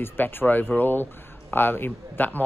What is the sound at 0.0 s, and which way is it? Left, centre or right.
Speech, left.